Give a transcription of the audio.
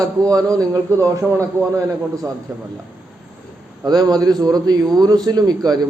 ആക്കുവാനോ നിങ്ങൾക്ക് ദോഷമണക്കുവാനോ എന്നെ കൊണ്ട് സാധ്യമല്ല. അതേമാതിരി സൂറത്ത് യൂനുസിലും ഇക്കാര്യം.